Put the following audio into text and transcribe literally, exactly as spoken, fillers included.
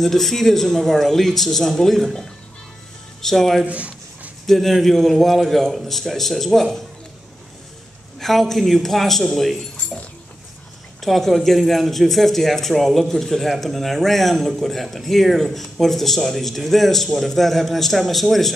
The defeatism of our elites is unbelievable. So I did an interview a little while ago, and this guy says, well, how can you possibly talk about getting down to two fifty? After all, look what could happen in Iran, look what happened here, what if the Saudis do this, what if that happened? I stopped and I said, wait a second.